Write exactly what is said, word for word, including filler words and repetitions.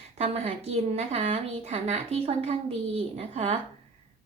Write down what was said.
ทำมาหากินนะคะ มีฐานะที่ค่อนข้างดีนะคะ